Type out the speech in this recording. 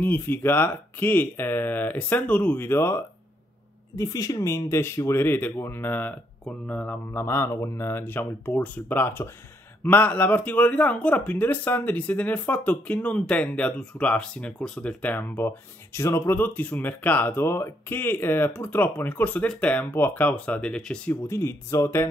Significa che essendo ruvido difficilmente scivolerete con la mano, con diciamo il polso, il braccio. Ma la particolarità ancora più interessante risiede nel fatto che non tende ad usurarsi nel corso del tempo. Ci sono prodotti sul mercato che purtroppo nel corso del tempo, a causa dell'eccessivo utilizzo,